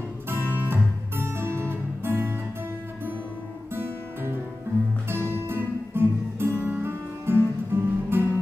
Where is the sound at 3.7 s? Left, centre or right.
Right.